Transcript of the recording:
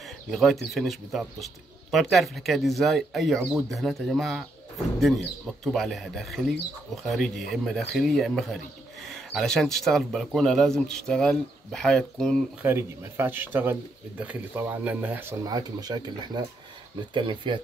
لغاية ال finish بتاع التشطيب. طيب تعرف الحكاية دي إزاي؟ اي عبوة دهانات يا جماعة في الدنيا مكتوب عليها داخلي وخارجي، يا اما داخلي يا اما خارجي. علشان تشتغل في بلكونة لازم تشتغل بحاجة تكون خارجي، ما ينفعش تشتغل بالداخلي طبعا، لأن هيحصل معاك المشاكل اللي إحنا بنتكلم فيها.